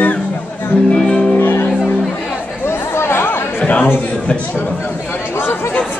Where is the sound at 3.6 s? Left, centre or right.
Left.